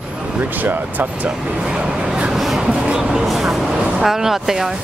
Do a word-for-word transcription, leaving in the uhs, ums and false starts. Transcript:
Rickshaw, tuk-tuk. I don't know what they are.